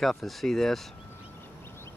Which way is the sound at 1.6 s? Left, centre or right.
Left.